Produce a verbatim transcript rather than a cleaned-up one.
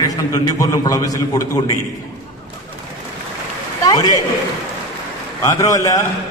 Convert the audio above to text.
അന്വേഷണം ട്വന്റി ഫോറിലും ഫ്ലവേഴ്സിലും കൊടുത്തുകൊണ്ടേയിരിക്കും. ഒരു മാത്രമല്ല.